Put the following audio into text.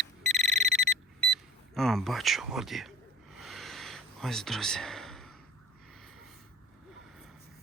А, бачу, от є. Ось, друзі.